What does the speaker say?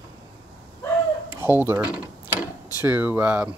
holder to